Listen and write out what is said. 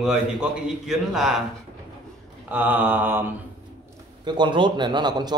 Người thì có cái ý kiến là cái con rốt này nó là con chó.